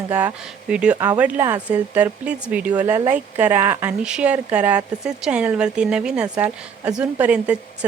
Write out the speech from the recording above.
Video आवडला असेल तर प्लीज व्हिडिओला लाईक करा आणि शेअर करा. तसेच चॅनलवरती नवीन असाल, अजूनपर्यंत.